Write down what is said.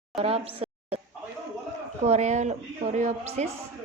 Coreopsis.